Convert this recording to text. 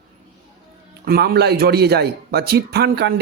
মামলায় জড়িয়ে যায় বা চিটফান্ড কাণ্ডে।